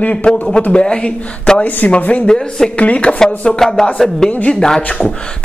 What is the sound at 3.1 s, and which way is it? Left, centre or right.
Speech, centre.